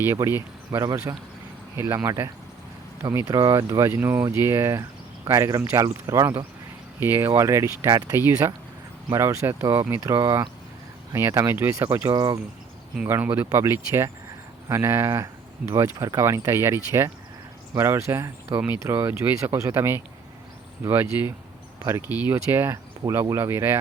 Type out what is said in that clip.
પડીએ, બરાબર છે, એટલા માટે. તો મિત્રો, ધ્વજનું જે કાર્યક્રમ ચાલુ કરવાનો હતો એ ઓલરેડી સ્ટાર્ટ થઈ ગયું છે, બરાબર છે. તો મિત્રો, અહીંયા તમે જોઈ શકો છો, ઘણું બધું પબ્લિક છે અને ધ્વજ ફરકાવવાની તૈયારી છે, બરાબર છે. તો મિત્રો, જોઈ શકો છો તમે, ધ્વજ ફરકી ગયો છે, ફૂલા બુલા વેરાયા.